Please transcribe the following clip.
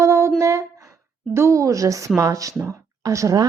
Одне дуже смачно, аж.